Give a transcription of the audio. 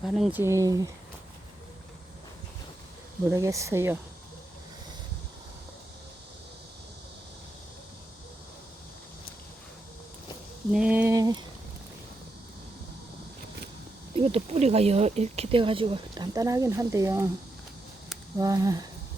가는지 모르겠어요. 네. 이것도 뿌리가 이렇게 돼가지고 단단하긴 한데요. 와.